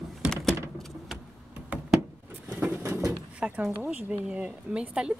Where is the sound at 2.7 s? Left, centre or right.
Right.